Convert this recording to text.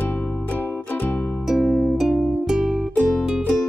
(no speech)